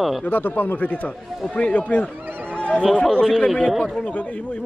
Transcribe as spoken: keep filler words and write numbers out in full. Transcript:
I-a dat o palmă fetița. O prins, i-o prins. Nu i-a făcut nimic, O și cremenit nu? Patronul, că e, e.